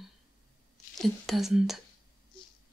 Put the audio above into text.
It doesn't.